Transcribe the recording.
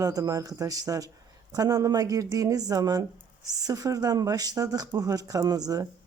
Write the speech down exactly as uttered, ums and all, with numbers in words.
Arkadaşlar. Kanalıma girdiğiniz zaman sıfırdan başladık bu hırkamızı.